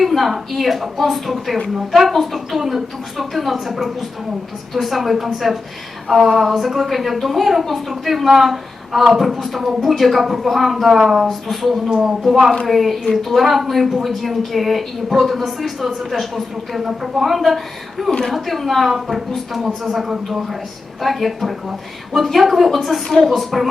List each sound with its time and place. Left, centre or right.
0.0 s speech: centre
11.9 s speech: centre
12.6 s speech: centre